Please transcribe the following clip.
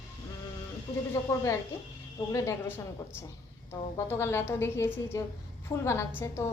পুজো টুজো করবে আর কি, ওগুলো ডেকোরেশন করছে। তো গতকাল রাতেও দেখিয়েছি যে ফুল বানাচ্ছে। তো।